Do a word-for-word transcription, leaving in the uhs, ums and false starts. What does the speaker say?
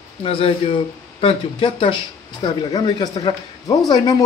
Ez egy Pentium kettes, ezt elvileg emlékeztek rá. Van hozzá egy.